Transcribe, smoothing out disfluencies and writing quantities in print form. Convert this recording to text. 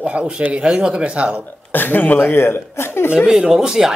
Waxa uu sheegay raaligelin waa ka bixisaa. Ma laga yeelay? Lagama yeelin, waa lagu siyaacay.